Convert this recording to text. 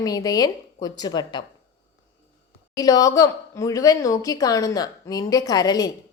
മീതയൻ കൊച്ചുപട്ടം. ഈ ലോകം മുഴുവൻ നോക്കിക്കാണുന്ന നിന്റെ കരളിൽ.